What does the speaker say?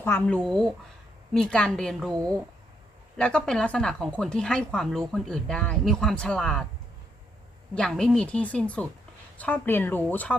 ความรู้ มีการเรียนรู้ แล้วก็เป็นลักษณะของคนที่ให้ความรู้คนอื่นได้ มีความฉลาด อย่างไม่มีที่สิ้นสุด ชอบเรียนรู้ชอบ